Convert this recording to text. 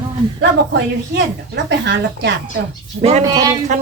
เราบ่ค่อยอยู่เฮียนดอกเราไปหารับจ้างตัว แม่นคัน